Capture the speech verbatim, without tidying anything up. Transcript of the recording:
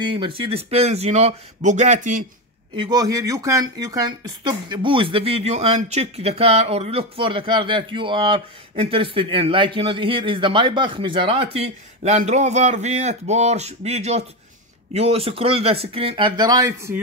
Mercedes Benz, you know, Bugatti. You go here, you can you can stop, pause the video and check the car or look for the car that you are interested in. Like, you know, here is the Maybach, Maserati, Land Rover, Fiat, Porsche, Peugeot. You scroll the screen at the right.